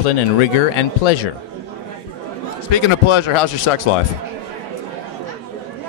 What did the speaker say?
And rigor and pleasure. Speaking of pleasure, how's your sex life?